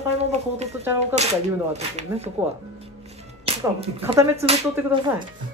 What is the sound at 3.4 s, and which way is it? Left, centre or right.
Speech, centre.